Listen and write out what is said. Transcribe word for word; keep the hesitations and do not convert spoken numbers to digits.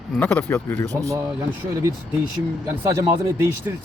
Ne kadar fiyat veriyorsunuz? Vallahi yani şöyle bir değişim, yani sadece malzemeyi değiştir.